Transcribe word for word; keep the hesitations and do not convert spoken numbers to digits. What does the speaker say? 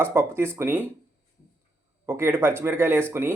పప్పు తీసుకుని ఒక ఏడు పచ్చిమిరకాయలు వేసుకుని.